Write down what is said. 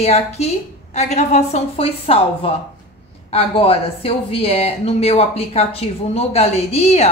Aqui a gravação foi salva. Agora, se eu vier no meu aplicativo no Galeria,